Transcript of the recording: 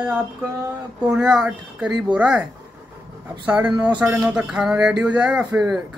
आपका 7:45 करीब हो रहा है। अब 9:30 तक खाना रेडी हो जाएगा, फिर।